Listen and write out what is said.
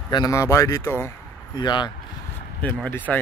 Yan ang mga bahay dito, oh. Yan. Yan mga design.